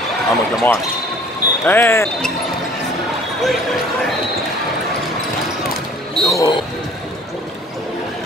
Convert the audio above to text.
Vamos, Jamar. Hey.